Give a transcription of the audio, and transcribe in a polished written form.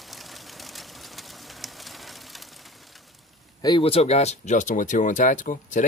Hey, what's up guys? Justin with Tier 1 Tactical. Today